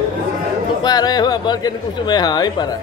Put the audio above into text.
O Pará errou a bola que ele não costuma errar, hein, Pará?